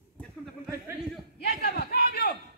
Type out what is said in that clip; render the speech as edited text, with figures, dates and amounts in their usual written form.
Jetzt kommt er von rechts. Jetzt aber, komm, Jungs!